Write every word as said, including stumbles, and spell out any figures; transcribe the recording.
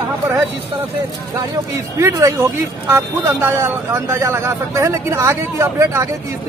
यहाँ पर है, जिस तरह से गाड़ियों की स्पीड रही होगी आप खुद अंदाजा अंदाजा लगा सकते हैं। लेकिन आगे की अपडेट, आगे की।